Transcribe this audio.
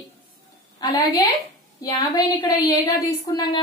అలాగే 50ని ఇక్కడ ఏగా తీసుకున్నాం.